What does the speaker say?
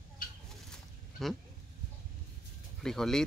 Frijolitos.